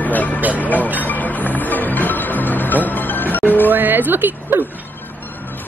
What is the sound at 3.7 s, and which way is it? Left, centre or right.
Speech, right.